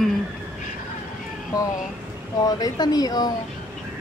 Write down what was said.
Oh. Oh, dayta ni, oh.